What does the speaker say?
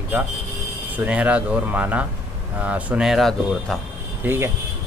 का सुनहरा दौर माना, सुनहरा दौर था, ठीक है।